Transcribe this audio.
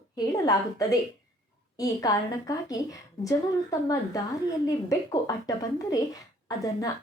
ಹೇಳಲಾಗುತ್ತದೆ. ಈ ಕಾರಣಕ್ಕಾಗಿ ಜನರು ತಮ್ಮ ದಾರಿಯಲ್ಲಿ ಬೆಕ್ಕು ಅಡ್ಡ ಬಂದರೆ ಅದನ್ನು.